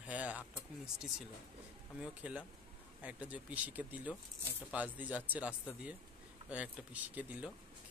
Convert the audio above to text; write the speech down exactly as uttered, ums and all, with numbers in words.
হ্যাঁ, আখটা খুব মিষ্টি ছিল, আমিও খেলাম। একটা যে পিসিকে দিল, একটা পাশ দিয়ে যাচ্ছে রাস্তা দিয়ে, ওই একটা পিসিকে দিল।